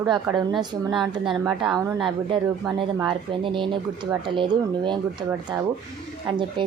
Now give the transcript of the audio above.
అక్కడ ఉన్న సుమన అంటుందన్నమాట, అవును నా బిడ్డ రూపం అనేది మారిపోయింది, నేనే గుర్తుపట్టలేదు, నువ్వేం గుర్తుపడతావు అని చెప్పేసి.